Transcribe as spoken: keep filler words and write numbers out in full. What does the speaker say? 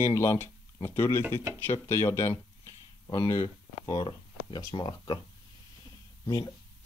Finland. Naturligtvis köpte jag den och nu får jag smaka min.